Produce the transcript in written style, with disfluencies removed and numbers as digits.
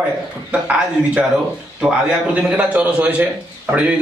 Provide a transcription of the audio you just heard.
ફક્ત આ જ વિચારો તો આવી આકૃતિમાં કેટલા ચોરસ હોય છે? આપણે જોઈએ.